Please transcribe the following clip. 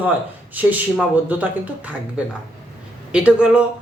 হয়, সেই সীমাবদ্ধতা কিন্তু থাকবে না। এটা গেল।